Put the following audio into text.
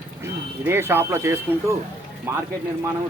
ఇదే షాప్లో చేసుకుంటూ మార్కెట్ నిర్మాణం.